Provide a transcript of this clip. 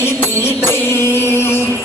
തീ.